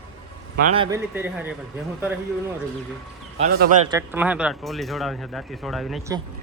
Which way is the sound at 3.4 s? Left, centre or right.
Right.